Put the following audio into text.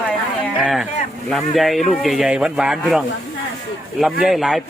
ลำไยลูกใหญ่ๆหวานๆพี่น้อง ลำไยหลาย